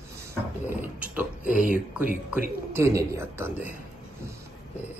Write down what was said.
ちょっと、ゆっくりゆっくり丁寧にやったんで、